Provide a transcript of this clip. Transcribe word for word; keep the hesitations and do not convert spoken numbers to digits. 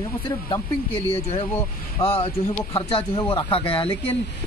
वो सिर्फ डंपिंग के लिए जो है वो जो है वो खर्चा जो है वो रखा गया। लेकिन।